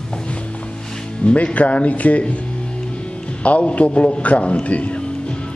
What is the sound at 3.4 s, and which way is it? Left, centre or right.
A man's voice, left.